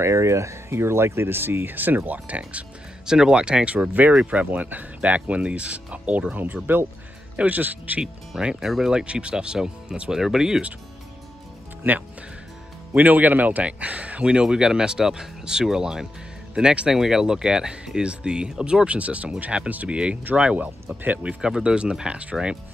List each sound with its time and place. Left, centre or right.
0.0 s speech: right
3.1 s speech: centre
6.3 s speech: right
8.4 s speech: centre
9.0 s speech: right
11.9 s speech: right
21.4 s speech: centre